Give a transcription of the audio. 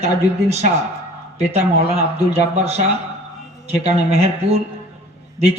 তাজউদ্দিন শাহ, পিতা মৌলানা আব্দুল জব্বার শাহ, ঠিকানা মেহেরপুর। দ্বিতীয়।